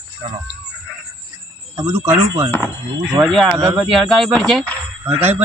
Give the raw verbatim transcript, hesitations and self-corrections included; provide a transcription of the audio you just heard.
ચલો. આ બધું કરવું પડે. ભુવાજી, અગરબત્તી હળગાવી પડશે. હળગાવી.